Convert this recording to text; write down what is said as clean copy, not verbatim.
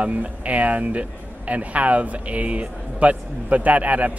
And have a but that